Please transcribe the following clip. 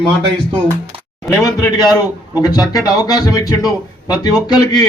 మాట ఇస్తూ రేవంత్ రెడ్డి గారు ఒక చక్కటి అవకాశం ఇచ్చిండు ప్రతి ఒక్కరికి.